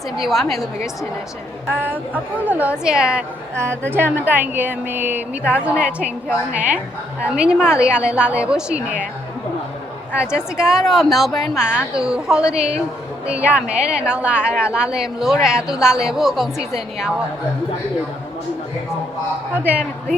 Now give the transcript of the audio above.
ဆင်ပြေသွားမယ်လို့ Grace ထင်တယ်ရှင်။အခုလောလောဆယ်သင်္ကြန်မတိုင်ခင်မေမိသားစုနဲ့အချိန်ဖြုန်းတယ်။မင်းညီမလေးကလည်းလာလည်ဖို့ရှိနေတယ်။Jessica ကတော့ Melbourne မှာသူ holiday လေးရမယ်တဲ့နောက်လာအဲ့ဒါလာလည်မလို့တဲ့သူလာလည်ဖို့အကုန်စီစဉ်နေတာပေါ့။ဟုတ်တယ်။